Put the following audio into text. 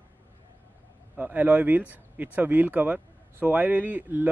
Alloy wheels. It's a wheel cover. So I really